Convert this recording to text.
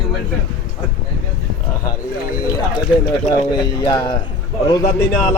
আহারে, রোজার দিনে।